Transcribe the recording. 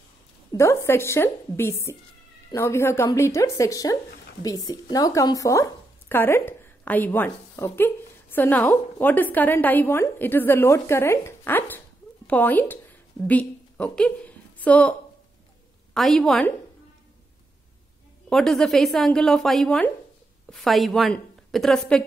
The section BC. Now we have completed section BC. Now come for current I1. Okay. So now what is current I1? It is the load current at point B. Okay. So I1, what is the phase angle of I1? Phi 1 with respect